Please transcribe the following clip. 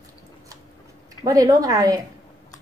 บ่ได้ลงไอ้